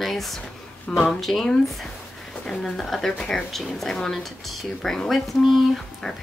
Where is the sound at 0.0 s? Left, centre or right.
Centre.